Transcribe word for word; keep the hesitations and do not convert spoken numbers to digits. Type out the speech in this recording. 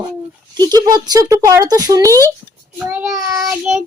কি কি পড়ছো একটু পড়ো তো শুনি।